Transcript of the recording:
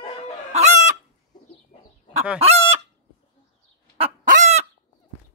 Hai.